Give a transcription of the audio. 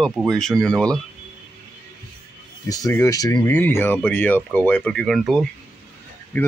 आपको कोई इशू नहीं होने वाला। इस तरीके का स्टीयरिंग व्हील, यहाँ पर ये आपका वाइपर के कंट्रोल, इधर।